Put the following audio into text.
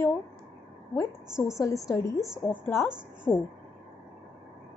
Here with Social Studies of class 4.